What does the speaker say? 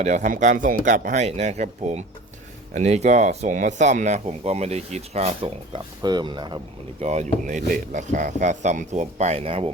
เดี๋ยวทำการส่งกลับให้นะครับผม อันนี้ก็ส่งมาซ่อมนะ ผมก็ไม่ได้คิดค่าส่งกลับเพิ่มนะครับอันนี้ก็อยู่ใน rate ราคาค่าซ่อมทั่วไปนะครับผม